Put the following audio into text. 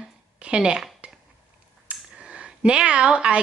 connect. Now I